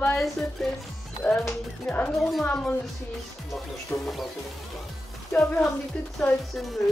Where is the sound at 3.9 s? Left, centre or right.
Left.